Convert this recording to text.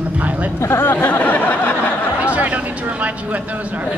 The pilot. Pretty sure I don't need to remind you what those are.